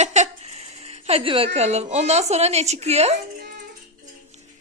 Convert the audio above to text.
Hadi bakalım. Ondan sonra ne çıkıyor?